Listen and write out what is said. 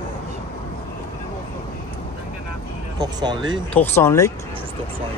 90lik. 90lik. 390.